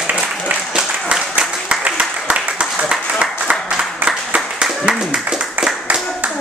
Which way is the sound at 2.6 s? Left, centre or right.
Centre.